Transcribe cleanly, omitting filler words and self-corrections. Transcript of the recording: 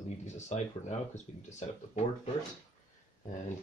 Leave these aside for now because we need to set up the board first. And